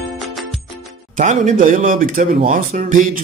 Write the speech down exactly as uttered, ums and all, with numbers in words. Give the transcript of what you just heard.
تعالوا نبدأ يلا بكتاب المعاصر page.